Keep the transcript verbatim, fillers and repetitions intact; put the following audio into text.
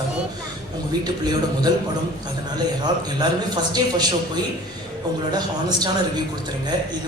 உங்கள் வீட்டு பிள்ளையோட முதல் படம். அதனால எல்லா எல்லாருமே first day first show போய் உங்களோட ஹானஸ்டான ரிவ்யூ கொடுத்துருங்க. இது.